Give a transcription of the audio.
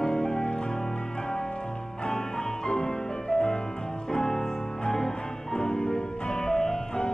(no speech)